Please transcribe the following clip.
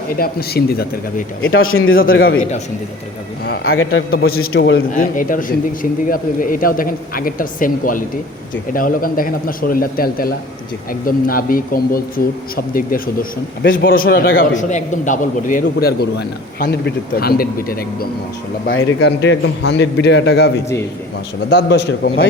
এটা আপনার সিন্ধি জাতের গাভি। এটা এটাও সিন্ধি জাতের গাভি। এটাও সিন্ধি জাতের গাভি। আগেরটার তো বৈশিষ্ট্য বলে দিতেন। এটারও সিন্ধি সিন্ধি আপনি এটাও দেখেন আগেরটার সেম কোয়ালিটি। এটা হলো কারণ দেখেন আপনার শরীরটা তেলতেলা, একদম নাভি কম্বল চুট সব দিক দিয়ে সুদর্শন। বেশ বড় সড়ো একটা গাভি। বড় একদম ডাবল বডি, এর উপরে আর গরু হয় না। 100 বিটের তো একদম। 100 বিটের একদম। মাশাআল্লাহ, বাইরে কান্ট্রি একদম 100 বিটের একটা গাভি। জি। মাশাআল্লাহ। দাঁত বয়স কিরকম ভাই?